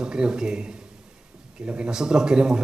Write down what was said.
Yo creo que lo que nosotros queremos.